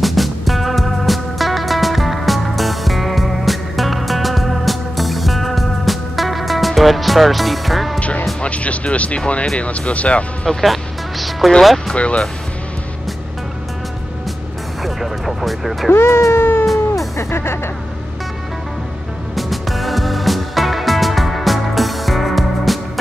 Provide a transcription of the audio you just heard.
Go ahead and start a steep turn. Sure. Why don't you just do a steep 180 and let's go south. Okay. Clear left? Clear left. Traffic 44800. Woo!